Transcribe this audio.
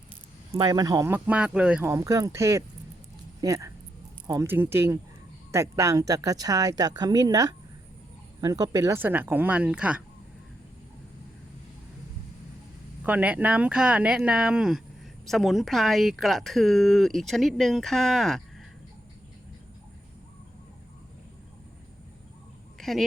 ใบมันหอมมากๆเลย หอมเครื่องเทศ เนี่ย หอมจริงๆ แตกต่างจากกระชายจากขมิ้นนะ มันก็เป็นลักษณะของมันค่ะ ก็แนะนำค่ะ แนะนำสมุนไพรกระทืออีกชนิดหนึ่งค่ะ แค่นี้